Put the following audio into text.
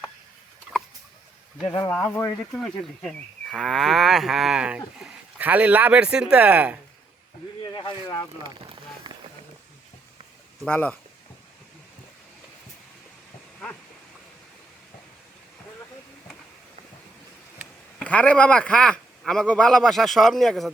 যেটা লাভ হয় এটা তুমি সেটা। হ্যাঁ হ্যাঁ, খালি লাভের চিন্তা। দুনিয়াতে খালি লাভ লাভ লাভ। ভালো। খা রে বাবা খা, আমাকে ভালোবাসা সব নিয়ে গেছে।